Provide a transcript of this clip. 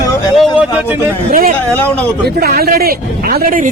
ఎలా ఉండబోతుంది? ఇప్పుడు ఆల్రెడీ.